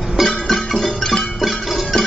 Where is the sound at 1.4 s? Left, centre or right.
Centre.